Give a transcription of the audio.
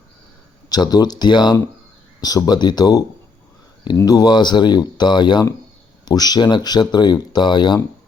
சதுர்த்தியாம் சுபதிதௌ இந்துவாசரயுக்தாயாம் புஷ்யநக்ஷத்திரயுக்தாயாம்.